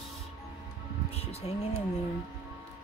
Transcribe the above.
She's hanging in there.